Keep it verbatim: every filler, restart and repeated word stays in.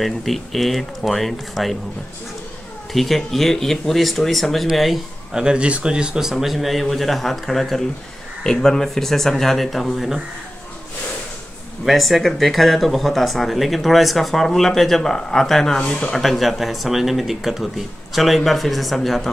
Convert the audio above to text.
अट्ठाईस पॉइंट पाँच होगा। ठीक है, ये ये पूरी स्टोरी समझ में आई? अगर जिसको जिसको समझ में आई वो जरा हाथ खड़ा कर ले, एक बार मैं फिर से समझा देता हूँ, है ना। वैसे अगर देखा जाए तो बहुत आसान है, लेकिन थोड़ा इसका फार्मूला पे जब आता है ना आदमी तो अटक जाता है, समझने में दिक्कत होती है। चलो एक बार फिर से समझाता हूँ।